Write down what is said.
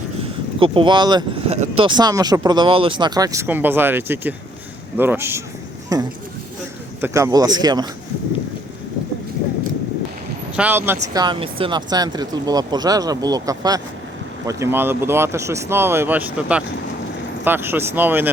Купували то саме, що продавалось на Краківському базарі, тільки дорожче. Така була схема. Ще одна цікава місцина в центрі. Тут була пожежа, було кафе. Потім мали будувати щось нове і бачите, так щось нове і не.